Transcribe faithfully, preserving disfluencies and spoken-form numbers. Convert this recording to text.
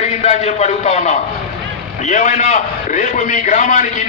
జరిగిందా అని చెప్పి అడుగుతా ఉన్నా. ఏమైనా రేపు మీ గ్రామానికి.